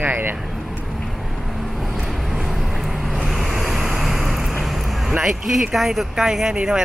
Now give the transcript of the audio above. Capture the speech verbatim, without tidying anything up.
ไงเนี่ย ไนกี้ใกล้ใกล้แค่นี้ทำไม